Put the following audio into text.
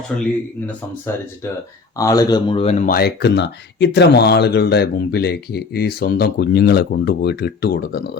ഇങ്ങനെ സംസാരിച്ചിട്ട് ആളുകളെ മുഴുവൻ മയക്കുന്ന ഇത്തരം ആളുകളുടെ മുമ്പിലേക്ക് ഈ സ്വന്തം കുഞ്ഞുങ്ങളെ കൊണ്ടുപോയിട്ട് ഇട്ട് കൊടുക്കുന്നത്.